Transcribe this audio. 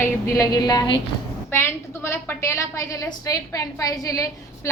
दिला गेला आहे. पॅन्ट तुम्हाला पटियाला पाहिजे, स्ट्रेट पॅन्ट पाहिजे.